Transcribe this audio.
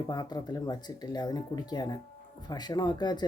പാത്രത്തിലും വച്ചിട്ടില്ല അതിന് കുടിക്കാൻ. ഭക്ഷണമൊക്കെ.